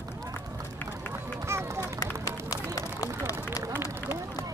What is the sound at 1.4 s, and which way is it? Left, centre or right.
Run, right.